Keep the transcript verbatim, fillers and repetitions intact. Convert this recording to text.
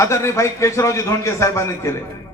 आदरणीय भाई केशवरावजी धोंडगे साहेबांनी केले.